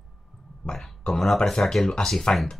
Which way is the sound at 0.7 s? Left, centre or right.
Centre.